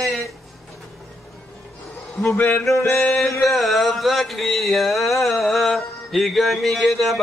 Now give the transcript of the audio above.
Μου παίρνουνε τα δάκρυα οι καημοί και τα.